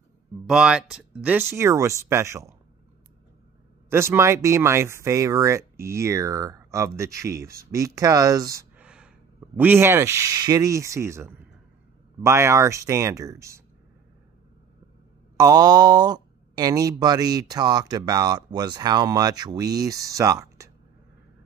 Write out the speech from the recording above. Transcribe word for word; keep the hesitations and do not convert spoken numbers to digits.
But this year was special. This might be my favorite year of the Chiefs because we had a shitty season by our standards. All anybody talked about was how much we sucked.